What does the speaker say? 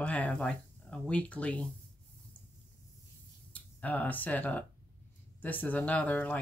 Have like a weekly setup. This is another like